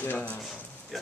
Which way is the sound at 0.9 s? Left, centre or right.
Centre.